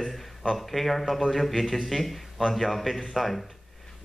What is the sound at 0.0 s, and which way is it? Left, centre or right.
A man's voice, centre.